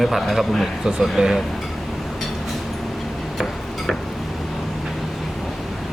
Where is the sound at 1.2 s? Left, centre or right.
Centre.